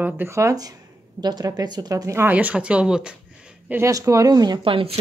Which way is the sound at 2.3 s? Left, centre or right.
Right.